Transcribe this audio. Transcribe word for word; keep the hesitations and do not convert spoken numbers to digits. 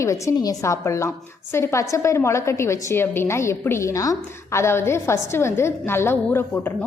வச்சு நீங்கள் சாப்பிட்லாம். சரி, பச்சை பயிறு முளைக்கட்டி வச்சு அப்படின்னா எப்படின்னா, அதாவது ஃபஸ்ட்டு வந்து நல்லா ஊற போட்டுறணும்.